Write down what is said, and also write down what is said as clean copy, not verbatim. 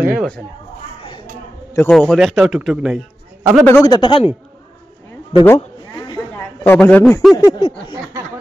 দেখো, ওখানে একটাও টুকটুক নাই। আপনার বেগো কিতা, টেকা নি? বেগো? ও, বাজার নি?